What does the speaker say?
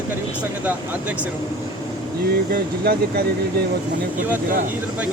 ಯುವಕ ಸಂಘದ ಅಧ್ಯಕ್ಷರು. ಈಗ ಜಿಲ್ಲಾಧಿಕಾರಿಗಳಿಗೆ ಇವತ್ತು ಮನವಿ ಕೊಟ್ಟಿದ್ದೀರಾ? ಇವತ್ತು ಇದ್ರ ಬಗ್ಗೆ.